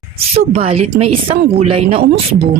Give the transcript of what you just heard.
Subalit may isang gulay na umusbong.